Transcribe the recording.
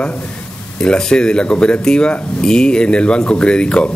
en la sede de la cooperativa y en el Banco Credicoop.